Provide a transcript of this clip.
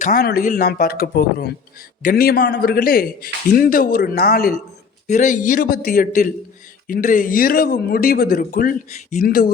காணொளியில் நாம் பார்க்க போகிறோம். கண்ணியமானவர்களே, இந்த ஒரு நாளில் பிறை 28இல் இன்றைய இரவு முடிவதற்குள் இந்த